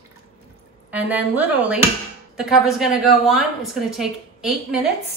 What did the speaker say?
And then literally, the cover's gonna go on. It's gonna take 8 minutes.